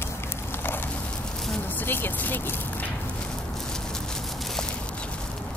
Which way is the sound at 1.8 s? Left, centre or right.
Left.